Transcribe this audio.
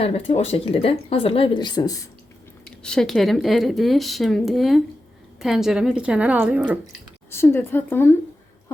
Şerbeti o şekilde de hazırlayabilirsiniz. Şekerim eridi. Şimdi tenceremi bir kenara alıyorum. Şimdi tatlımın